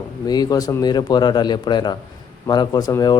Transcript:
మీకోసం మీరే పోరాడాలి ఎప్పుడైనా. మన కోసం ఎవడు.